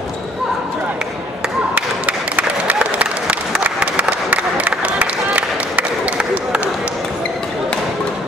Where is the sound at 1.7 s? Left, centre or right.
Right.